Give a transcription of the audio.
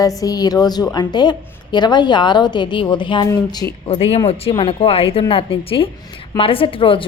ఈరోజు అంటే 26వ తేదీ ఉదయం వచ్చి మనకు 5:30 నుంచి మరుసటి రోజు.